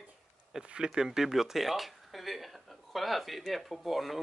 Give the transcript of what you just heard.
Ett flipping bibliotek. Ja, kolla här, vi är på barn- och